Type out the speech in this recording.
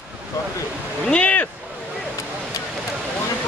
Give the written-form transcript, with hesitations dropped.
Вниз!